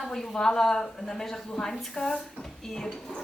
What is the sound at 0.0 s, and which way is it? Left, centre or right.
Speech, centre.